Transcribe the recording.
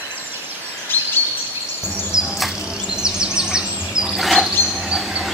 (no speech)